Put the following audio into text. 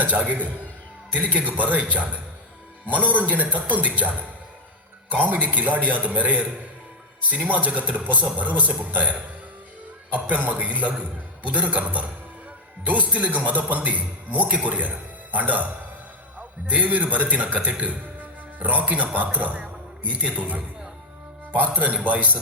ಜಾಗೆಡ್ ತೆಲಿಕೆಗ್ ಬರ ಇಜ್ಜಾಂಡ್, ಮನೋರಂಜನೆ ತತ್ತೊಂದಿಜ್ಜಾಂಡ್. ಕಾಮಿಡಿ ಕಿಲಾಡಿಯಾದ ಮೆರೆಯರ್, ಸಿನಿಮಾ ಜಗತ್ತಡು ಹೊಸ ಭರವಸೆ ಪುಟ್ಟಾಯರ್. ಅಪ್ಪೆಮ್ಮಗ ಇಲ್ಲಗು ಪುದರ ಕನತರ, ದೋಸ್ತಿಲಿಗ ಮದಪಂದಿ ಮೋಕೆ ಕೊರಿಯರ್. ಅಂಡ ದೇವೇರು ಬರತಿನ ಕತೆಟ್ ರಾಕಿನ ಪಾತ್ರ ಈತೆ ತೋಜು. ಪಾತ್ರ ನಿಭಾಯಿಸ.